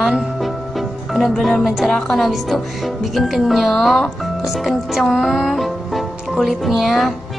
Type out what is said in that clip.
Benar-benar mencerahkan. Habis itu bikin kenyal, terus kenceng kulitnya.